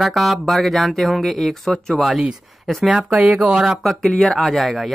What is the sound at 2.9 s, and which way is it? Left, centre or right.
Speech, centre.